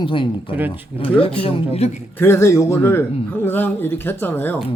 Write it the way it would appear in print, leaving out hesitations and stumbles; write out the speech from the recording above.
선이니까요. 그렇지, 그렇지. 이렇게 잡으면 이렇게 그래서 요거를 항상 이렇게 했잖아요.